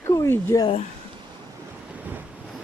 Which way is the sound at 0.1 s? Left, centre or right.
Left.